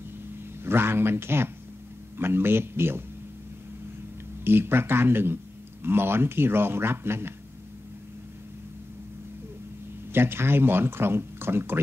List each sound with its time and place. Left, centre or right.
0.7 s speech: right
4.5 s speech: right
10.1 s speech: right